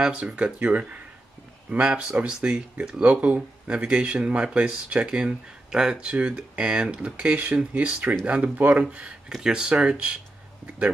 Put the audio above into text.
So we've got your maps, obviously, you got local navigation, MyPlace, check-in, latitude, and location history. Down the bottom, you got your search, the